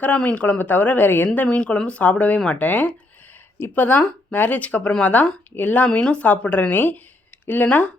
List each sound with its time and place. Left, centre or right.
0.2 s speech: left
1.4 s speech: left
6.2 s speech: left